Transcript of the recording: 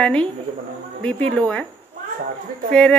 नहीं, BP low है। फिर।